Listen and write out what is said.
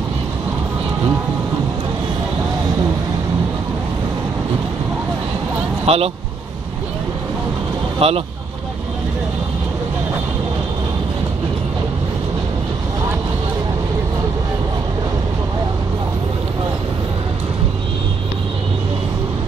Hello hello.